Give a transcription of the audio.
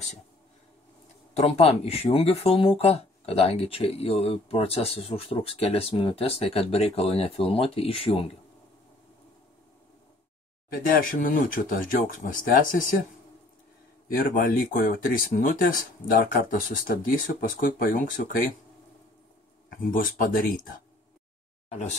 Trumpam išjungiu filmuką, kadangi čia jau procesas užtruks kelias minutės, tai kad be reikalo nefilmuoti, išjungiu. Apie 10 minučių tas džiaugsmas tęsiasi ir va liko jau 3 minutės, dar kartą sustabdysiu, paskui pajungsiu, kai bus padaryta. Kelios.